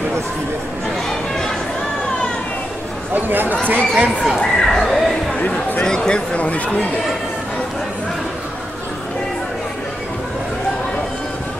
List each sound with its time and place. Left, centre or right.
3.2 s speech: right
4.4 s speech: centre; by 6.9 s left